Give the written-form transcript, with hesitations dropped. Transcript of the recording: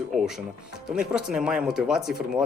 Оушена, то в них просто немає мотивації формувати.